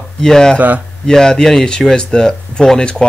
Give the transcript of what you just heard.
Yeah. Fair. Yeah, the only issue is that Vaughan is quite